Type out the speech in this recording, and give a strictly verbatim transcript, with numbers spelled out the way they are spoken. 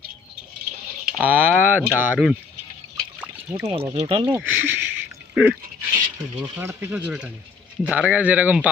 আ দারুণ। ছোট মাল অত টানলো, বড় কাঁটার থেকেও জোরে টানে। যার কাছে যেরকম।